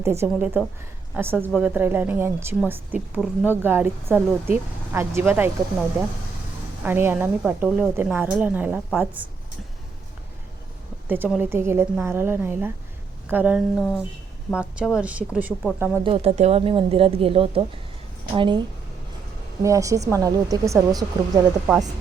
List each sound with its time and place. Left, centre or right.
0.0 s a woman's voice: centre
6.8 s a woman's voice: centre
11.1 s a woman's voice: centre
16.0 s a woman's voice: right
19.6 s a woman's voice: centre